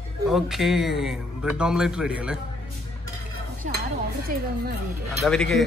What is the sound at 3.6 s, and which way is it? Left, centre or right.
Dishes, right.